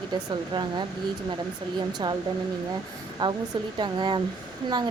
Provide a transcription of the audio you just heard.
கிட்ட சொல்கிறாங்க. DIG madam சொல்லி அமிச்ச ஆள் தானே நீங்கள், அவங்க சொல்லிட்டாங்க நாங்கள்.